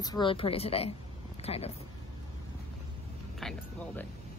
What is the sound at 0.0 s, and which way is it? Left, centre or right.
A woman's voice, centre.